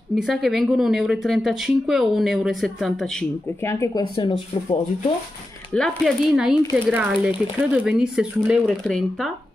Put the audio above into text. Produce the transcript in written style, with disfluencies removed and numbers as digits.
Mi sa che vengono 1,35 € o 1,75 €, che anche questo è uno sproposito. La piadina integrale, che credo venisse sull'euro e 30.